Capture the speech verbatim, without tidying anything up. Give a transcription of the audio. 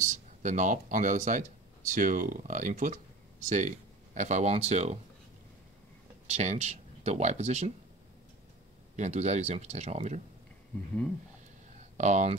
The knob on the other side to uh, input. Say, if I want to change the Y position, you can do that using potentiometer. Mm-hmm. Um,